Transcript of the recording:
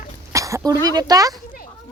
উড়বি বেটা।